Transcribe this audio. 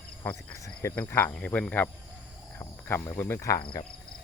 เฮาสิเฮ็ดเป็นข้างให้เพิ่นครับ ค้ำให้เพิ่นเป็นข้างครับ